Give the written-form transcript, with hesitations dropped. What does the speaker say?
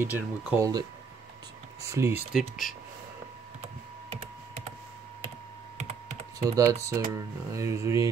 We called it Flystyrt. So that's really